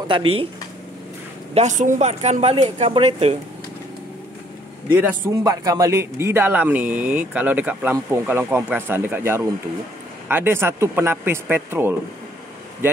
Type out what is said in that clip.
Tadi dah sumbatkan balik karburetor. Dia dah sumbatkan balik di dalam ni. Kalau dekat pelampung, kalau korang perasan dekat jarum tu, ada satu penapis petrol.